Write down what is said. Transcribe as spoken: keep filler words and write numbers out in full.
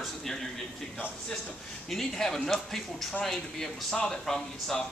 You're, you're getting kicked off the system. You need to have enough people trained to be able to solve that problem and get solved.